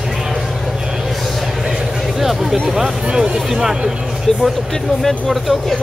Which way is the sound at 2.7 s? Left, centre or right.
Centre.